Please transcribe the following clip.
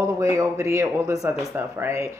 The way over there, all this other stuff, right?